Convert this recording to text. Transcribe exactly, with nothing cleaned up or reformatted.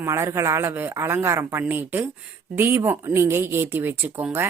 மலர்களால் அலங்காரம் பண்ணிட்டு தீபம் நீங்கள் ஏற்றி வச்சுக்கோங்க.